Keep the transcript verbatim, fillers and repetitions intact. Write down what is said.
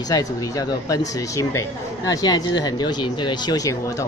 比赛主题叫做奔驰新北，那现在就是很流行这个休闲活动。